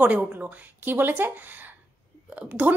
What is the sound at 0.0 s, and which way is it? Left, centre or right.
A woman's voice, right.